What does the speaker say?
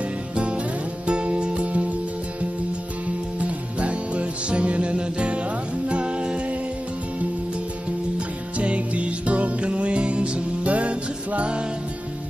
Blackbird singing in the dead of night. Take these broken wings and learn to fly.